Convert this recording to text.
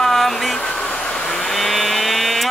Mommy.